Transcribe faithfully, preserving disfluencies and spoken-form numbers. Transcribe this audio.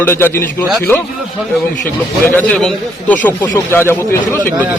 যা জিনিসগুলো ছিল এবং সেগুলো পুড়ে গেছে এবং তোষক ফোষক যা যাবতীয় ছিল সেগুলো।